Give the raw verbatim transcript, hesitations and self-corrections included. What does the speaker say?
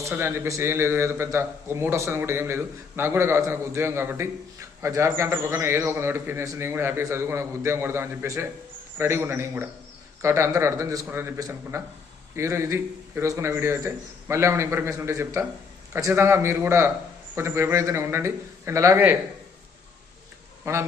వస్తుంది అని చెప్పేసి ఏం లేదు, ఏదో పెద్ద ఒక మూడు వస్తుంది కూడా ఏం లేదు. నాకు కూడా కావాల్సిన ఒక ఉద్యోగం కాబట్టి ఆ జాబ్ క్యాలెండర్ ప్రకారం ఏదో ఒక నోటిఫికేషన్ నేను కూడా హ్యాపీగా చదువుకుని ఒక ఉద్యోగం కొడదామని చెప్పేసి రెడీగా ఉన్నాను నేను కూడా. కాబట్టి అందరూ అర్థం చేసుకుంటారని చెప్పేసి అనుకున్నా. ఈరోజు ఇది ఈ రోజుకున్న వీడియో అయితే. మళ్ళీ ఏమైనా ఇన్ఫర్మేషన్ ఉంటే చెప్తా. ఖచ్చితంగా మీరు కూడా కొంచెం ప్రిపేర్ అయితేనే ఉండండి. అండ్ అలాగే మన.